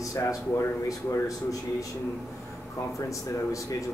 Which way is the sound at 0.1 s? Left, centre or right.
Left.